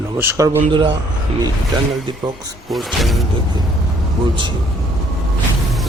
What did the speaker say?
নমস্কার বন্ধুরা, আমি eternal Dipak sports channel থেকে বলছি।